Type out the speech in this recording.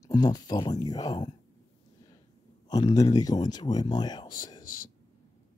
I'm not following you home. I'm literally going to where my house is.